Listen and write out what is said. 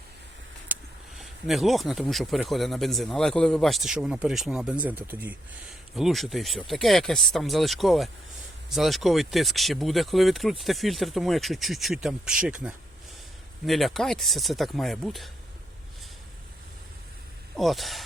Не глохне, тому що переходить на бензин. Але коли ви бачите, що воно перейшло на бензин, то тоді глушите і все. Таке якесь там залишковий тиск ще буде, коли відкрутите фільтр, тому якщо чуть-чуть там пшикне, не лякайтеся, це так має бути. От.